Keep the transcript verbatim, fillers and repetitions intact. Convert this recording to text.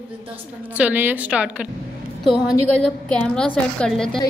चलें ये स्टार्ट कर। तो हाँ जी गाइस, अब कैमरा सेट कर लेते हैं।